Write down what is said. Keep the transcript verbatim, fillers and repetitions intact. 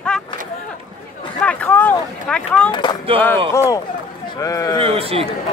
Macron, Macron. Macron. Lui aussi.